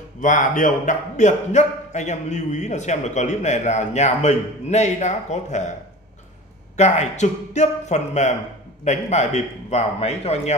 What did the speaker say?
Và điều đặc biệt nhất anh em lưu ý là xem được clip này là nhà mình nay đã có thể cài trực tiếp phần mềm đánh bài bịp vào máy cho anh em.